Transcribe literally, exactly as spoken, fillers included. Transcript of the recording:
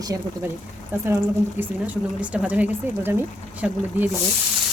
Share করতে পারি, তাছাড়া অন্য কিন্তু কিছুই না। শুকনো মরিচটা ভাজা হয়ে গেছে, এরপর আমি শাকগুলো দিয়ে দিব।